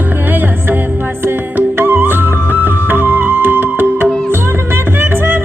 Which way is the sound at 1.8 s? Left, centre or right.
Right.